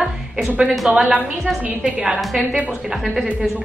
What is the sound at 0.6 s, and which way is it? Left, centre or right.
Speech, centre.